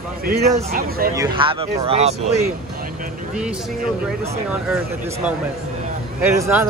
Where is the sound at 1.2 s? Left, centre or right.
Centre.